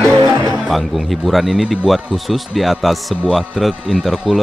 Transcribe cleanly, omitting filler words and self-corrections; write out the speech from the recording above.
Panggung hiburan ini dibuat khusus di atas sebuah truk intercooler.